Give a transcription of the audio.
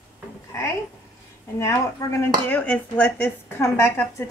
Okay, and now what we're going to do is let this come back up to